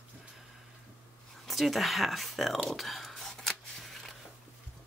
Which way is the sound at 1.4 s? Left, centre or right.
Centre.